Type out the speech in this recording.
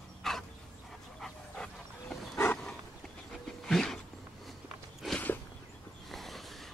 (no speech)